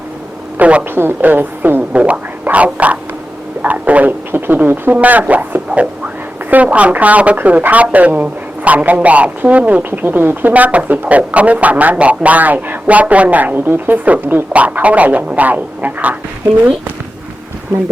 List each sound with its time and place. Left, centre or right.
0.6 s speech: right
0.9 s a woman's voice: right
1.9 s a sound: right
2.7 s speech: right
4.3 s speech: right